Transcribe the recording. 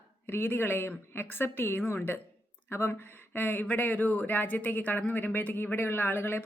രീതികളെയും accept ചെയ്യുന്നുമുണ്ട്. അപ്പം ഇവിടെ ഒരു രാജ്യത്തേക്ക് കടന്നു വരുമ്പോഴത്തേക്ക് ഇവിടെയുള്ള ആളുകളെ.